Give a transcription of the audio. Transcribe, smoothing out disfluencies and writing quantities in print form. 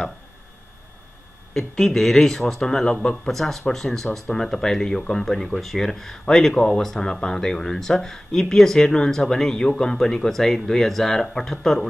यति धेरै सस्तोमा, लगभग 50% सस्तोमा तपाईले यो कम्पनीको सेयर अहिलेको अवस्थामा पाउँदै हुनुहुन्छ। इपिएस हेर्नुहुन्छ भने यो कम्पनीको चाहिँ 2078।